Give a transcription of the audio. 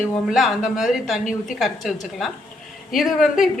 செய்வோம்ல, அந்த மாதிரி தண்ணி ஊற்றி கரைச்சி வச்சுக்கலாம். இது வந்து இப்படி.